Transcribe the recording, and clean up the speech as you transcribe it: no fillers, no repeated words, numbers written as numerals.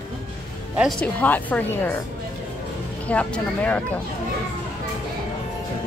That's too hot for here. Captain America.